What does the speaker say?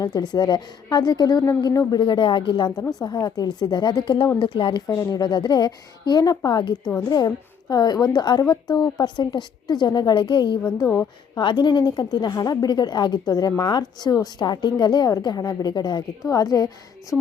ತಿಳಿಸಿದ್ದಾರೆ. ಆದರೆ ಕೆಲವರು ನಮಗಿನ್ನೂ ಬಿಡುಗಡೆ ಆಗಿಲ್ಲ ಅಂತಲೂ ಸಹ ತಿಳಿಸಿದ್ದಾರೆ. ಅದಕ್ಕೆಲ್ಲ ಒಂದು ಕ್ಲಾರಿಫೈನ ನೀಡೋದಾದರೆ, ಏನಪ್ಪ ಆಗಿತ್ತು ಅಂದರೆ, ಒಂದು 60% ಅಷ್ಟು ಜನಗಳಿಗೆ ಈ ಒಂದು 15ನೇ ಕಂತಿನ ಹಣ ಬಿಡುಗಡೆ ಆಗಿತ್ತು. ಅಂದರೆ ಮಾರ್ಚ್ ಸ್ಟಾರ್ಟಿಂಗಲ್ಲೇ ಅವ್ರಿಗೆ ಹಣ ಬಿಡುಗಡೆ ಆಗಿತ್ತು. ಆದರೆ